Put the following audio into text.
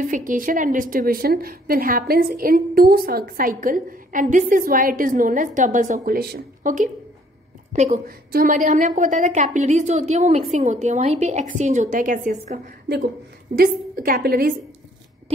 Purification and distribution will happens in two cycle and this is why it is known as double circulation. Okay, देखो जो हमारे हमने आपको बताया था कैपिलरीज जो होती है वो मिक्सिंग होती है, वहीं पे एक्सचेंज होता है गैसेस का। देखो this capillaries,